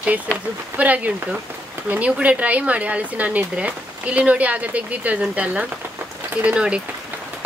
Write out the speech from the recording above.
Taste super ಆಗಿ ಉಂಟು. ನೀವು ಕೂಡ ಟ್ರೈ ಮಾಡಿ ಹಲಸಿನ ಹಣ್ಣಿದ್ರೆ. ಇಲ್ಲಿ ನೋಡಿ ಆಗ ತೆಗೆದಿಟ್ಟದುಂಟಲ್ಲ, ಇದು ನೋಡಿ.